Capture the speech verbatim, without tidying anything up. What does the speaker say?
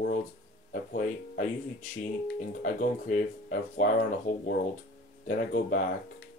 Worlds I play, I usually cheat and I go in creative, I fly around the whole world, then I go back.